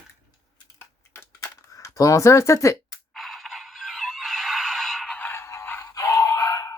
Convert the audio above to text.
도넛을 세트!